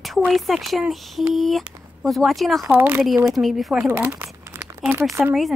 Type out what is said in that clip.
Toy section, he was watching a haul video with me before I left, and for some reason